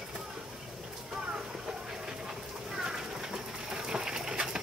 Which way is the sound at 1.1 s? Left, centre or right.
Centre.